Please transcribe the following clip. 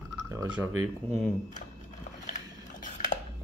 Ela já veio com